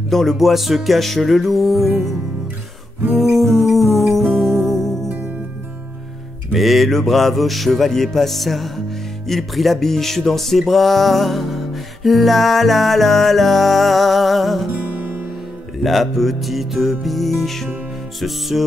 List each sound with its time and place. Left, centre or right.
0.1 s music: centre
3.2 s music: centre
6.5 s music: centre
14.8 s music: right
15.8 s music: centre